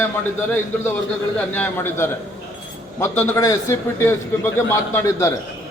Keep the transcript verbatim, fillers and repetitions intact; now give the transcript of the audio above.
ಮಾಡಿದ್ದಾರೆ, ಹಿಂದುಳಿದ ವರ್ಗಗಳಿಗೆ ಅನ್ಯಾಯ ಮಾಡಿದ್ದಾರೆ. ಮತ್ತೊಂದು ಕಡೆ S C P T S P ಬಗ್ಗೆ ಮಾತನಾಡಿದ್ದಾರೆ.